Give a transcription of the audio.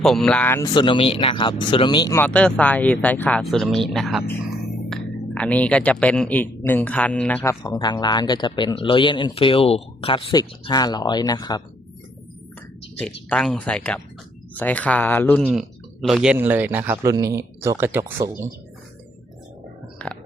ผมร้านสึนามินะครับสึนามิมอเตอร์ไซค์ไซคาสึนามินะครับ อันนี้ก็จะเป็นอีกหนึ่งคันนะครับ ของทางร้านก็จะเป็น Royal Enfield Classic 500 นะครับ ติดตั้งใส่กับ sidecar รุ่น Royal เลยนะครับ รุ่นนี้ตัวกระจกสูง ครับ